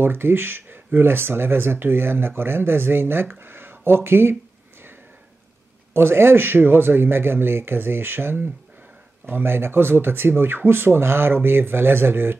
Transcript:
Is, ő lesz a levezetője ennek a rendezvénynek, aki az első hazai megemlékezésen, amelynek az volt a címe, hogy 23 évvel ezelőtt.